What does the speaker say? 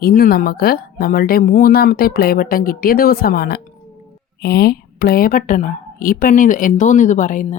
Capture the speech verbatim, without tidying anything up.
ഇന്ന് നമുക്ക് നമ്മളുടെ മൂന്നാമത്തെ പ്ലേ ബട്ടൺ കിട്ടിയ ദിവസമാണ്. ഏ പ്ലേ ബട്ടണോ? ഈ പെണ്ണ് ഇത് എന്തോന്നിത് പറയുന്നത്?